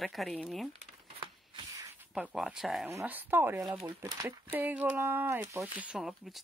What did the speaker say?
Carini. Poi qua c'è una storia, la volpe pettegola, e poi ci sono la pubblicità.